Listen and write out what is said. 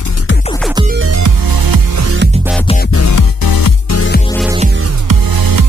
(no speech)